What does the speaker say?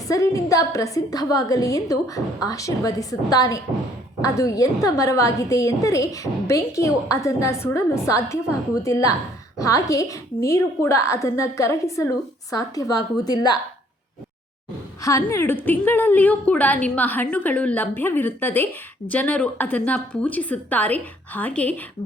ಹೆಸರಿನಿಂದ ಪ್ರಸಿದ್ಧವಾಗಲಿ ಎಂದು ಆಶೀರ್ವದಿಸುತ್ತಾನೆ. ಅದು ಎಂಥ ಮರವಾಗಿದೆ ಎಂದರೆ ಬೆಂಕಿಯು ಅದನ್ನು ಸುಡಲು ಸಾಧ್ಯವಾಗುವುದಿಲ್ಲ, ಹಾಗೆ ನೀರು ಕೂಡ ಅದನ್ನು ಕರಗಿಸಲು ಸಾಧ್ಯವಾಗುವುದಿಲ್ಲ. 12 ತಿಂಗಳಲ್ಲಿಯೂ ಕೂಡ ನಿಮ್ಮ ಹಣ್ಣುಗಳು ಲಭ್ಯವಿರುತ್ತದೆ. ಜನರು ಅದನ್ನು ಪೂಜಿಸುತ್ತಾರೆ. ಹಾಗೆ.